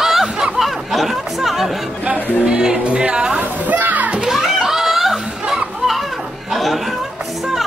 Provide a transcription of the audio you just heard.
Ja.